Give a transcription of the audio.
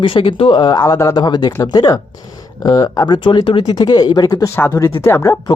বিষয় কিন্তু আলাদা আলাদাভাবে দেখলাম, তাই না? আমরা চলিত রীতি থেকে এবারে কিন্তু সাধু রীতিতে আমরা।